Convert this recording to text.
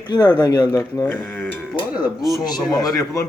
Fikri nereden geldi aklına abi? Bu arada bu şeyler, Son zamanlar yapılan.